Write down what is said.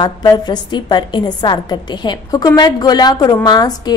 परप्रस्ती पर इन्हिसार करते हैं। हुकूमत गोला कुरुमास के।